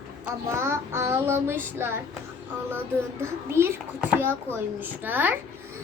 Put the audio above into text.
Ama ağlamışlar. Ağladığında bir kutuya koymuşlar.